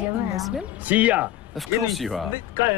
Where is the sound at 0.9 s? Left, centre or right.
Right.